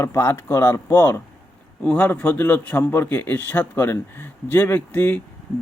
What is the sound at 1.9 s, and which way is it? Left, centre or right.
A man's voice, centre.